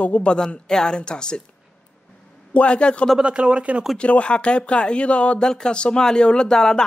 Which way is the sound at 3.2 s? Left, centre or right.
Right.